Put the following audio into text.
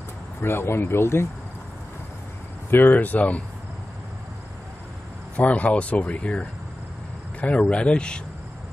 For that one building. There is farmhouse over here. Kind of reddish.